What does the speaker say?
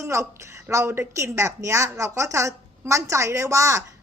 เราได้กินแบบนี้เราก็จะมั่นใจได้ว่า